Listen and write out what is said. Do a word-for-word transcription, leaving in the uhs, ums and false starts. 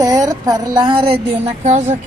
Per parlare di una cosa che